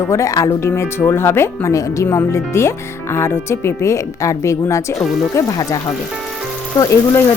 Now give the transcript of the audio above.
করে আলু ডিমের ঝোল হবে, মানে ডিম অমলেট দিয়ে, আর হচ্ছে পেঁপে আর বেগুন আছে, ওগুলোকে ভাজা হবে। তো এগুলোই।